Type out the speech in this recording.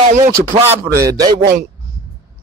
Don't want your property. They want.